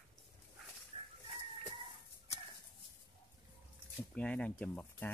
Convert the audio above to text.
Út gái đang chùm bọc trái.